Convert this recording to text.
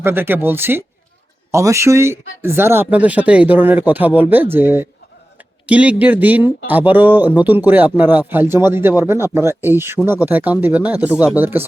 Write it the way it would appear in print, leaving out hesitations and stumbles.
আপনাদেরকে বলছি, অবশ্যই যারা আপনাদের সাথে এই ধরনের কথা বলবে যে ক্লিক ডের দিন আবারও নতুন করে আপনারা ফাইল জমা দিতে পারবেন, আপনারা এই শোনা কথায় কান দিবেন না। এতটুকু আপনাদের কাছে।